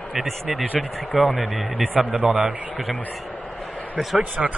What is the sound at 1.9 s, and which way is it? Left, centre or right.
Speech, centre.